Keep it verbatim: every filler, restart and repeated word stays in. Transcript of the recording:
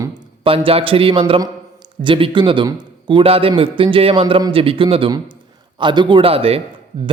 പഞ്ചാക്ഷരി മന്ത്രം ജപിക്കുന്നതും കൂടാതെ മൃത്യുഞ്ജയ മന്ത്രം ജപിക്കുന്നതും അതുകൂടാതെ.